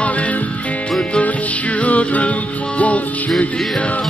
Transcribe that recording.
But the children, won't you hear?